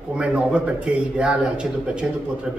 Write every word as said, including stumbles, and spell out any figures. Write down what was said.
Come nove, perché è ideale al cento per cento, potrebbe